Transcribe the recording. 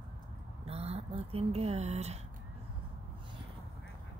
Not looking good.